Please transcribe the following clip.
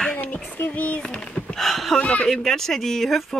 Wäre nichts gewesen. Haben noch eben ganz schnell die Hüpfburg.